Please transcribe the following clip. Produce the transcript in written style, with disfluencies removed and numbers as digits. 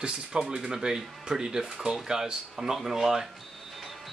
This is probably going to be pretty difficult, guys. I'm not going to lie.